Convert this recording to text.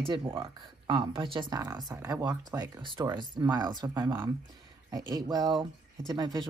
I did walk, but just not outside. I walked like stores and miles with my mom. I ate well. I did my visual.